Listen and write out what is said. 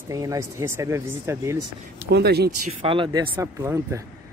Nós recebemos a visita deles quando a gente fala dessa planta.